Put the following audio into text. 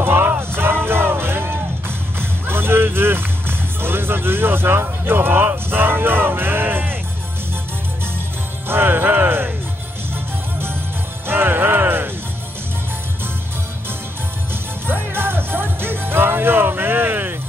华张佑铭，冠军一级，武林三局又强又滑张佑铭，嘿嘿，嘿嘿，张佑铭。